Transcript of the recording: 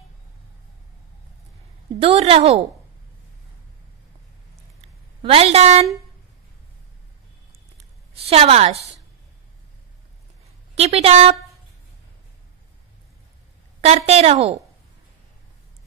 दूर रहो। Well done. शाबाश। Keep it up. करते रहो।